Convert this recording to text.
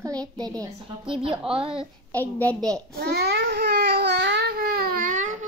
Chocolate dede. Give you all egg dede.